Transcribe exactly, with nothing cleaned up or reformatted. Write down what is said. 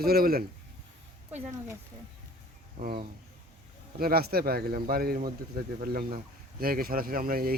জোরে বলেন। কই জানো গেছে। ও, আপনার রাস্তায় পেয়ে গেলাম, বাড়ির মধ্যে তো যেতে পারলাম না। যাই হোক, সরাসরি আমরা এই।